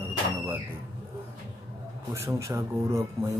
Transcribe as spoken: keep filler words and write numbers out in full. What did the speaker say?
ধন্যবাদ দিই। প্রশংসা, গৌরব, মহিমা।